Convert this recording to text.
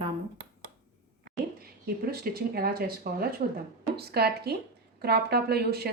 ఇప్పుడు స్టిచ్చింగ్ ఎలా చేసుకోవాలో చూద్దాం. స్కర్ట్కి క్రాప్ టాప్లో యూజ్.